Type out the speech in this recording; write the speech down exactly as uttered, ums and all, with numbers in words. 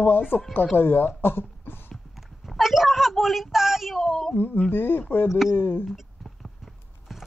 Pumasok ka kaya? Ay, hahabulin tayo. Hindi, pwede.